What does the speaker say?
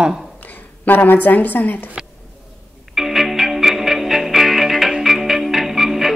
Марҳамат, занг бизанед.